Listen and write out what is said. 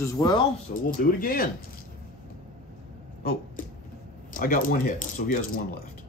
As well, so we'll do it again. Oh, I got one hit, so he has one left.